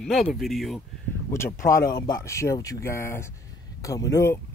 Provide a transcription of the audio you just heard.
Another video, which a product I'm about to share with you guys coming up.